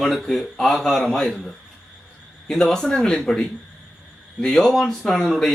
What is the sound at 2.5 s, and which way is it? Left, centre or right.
Speech, centre.